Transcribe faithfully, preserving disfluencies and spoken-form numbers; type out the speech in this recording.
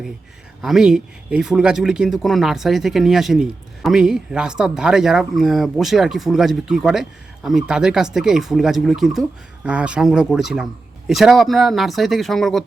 আমি এই ফুল গাছগুলি কিন্তু কোনো নার্সারি থেকে নিয়ে আসিনি। আমি রাস্তার ধারে যারা বসে আর কি ফুল গাছ বিক্রি করে, আমি তাদের কাছ থেকে এই ফুল গাছগুলি কিন্তু সংগ্রহ করেছিলাম। এছাড়াও আপনারা নার্সারি থেকে সংগ্রহ করতে।